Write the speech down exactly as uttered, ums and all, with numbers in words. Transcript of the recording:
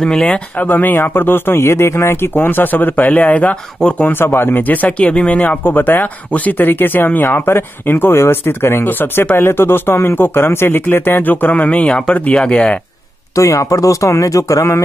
मिले हैं। अब हमें यहाँ पर दोस्तों ये देखना है कि कौन सा शब्द पहले आएगा और कौन सा बाद में। जैसा कि अभी मैंने आपको बताया उसी तरीके से हम यहाँ पर इनको व्यवस्थित करेंगे। तो सबसे पहले तो दोस्तों हम इनको क्रम से लिख लेते हैं जो क्रम हमें यहाँ पर दिया गया है। तो यहाँ पर दोस्तों हमने जो क्रम हमें